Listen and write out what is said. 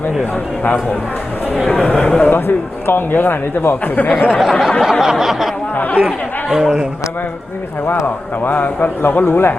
ไม่ถึงครับผม ก็ที่กล้องเยอะขนาดนี้จะบอกถึงได้ไง ครับ เออ ไม่มีใครว่าหรอกแต่ว่าก็เราก็รู้แหละ